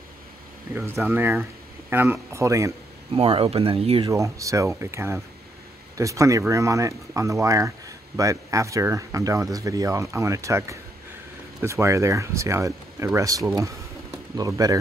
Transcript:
It goes down there, and I'm holding it more open than usual, so it kind of, there's plenty of room on it, on the wire, but after I'm done with this video, I'm going to tuck this wire there, see how it rests a little better.